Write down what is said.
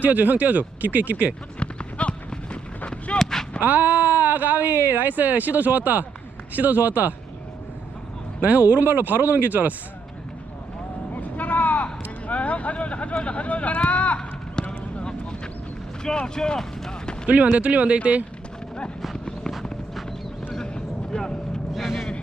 뛰어줘 형, 뛰어줘. 깊게 깊게. 아, 까비. 나이스. 시도 좋았다. 시도 좋았다. 나 형 오른발로 바로 넘길 줄 알았어. 아, 형 가지 말자, 가지 말자, 가지 말자. 주영아, 주영아. 뚫리면 안돼, 뚫리면 안돼. 1대1.